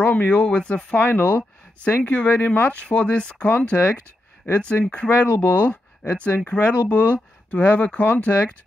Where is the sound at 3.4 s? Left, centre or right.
Left.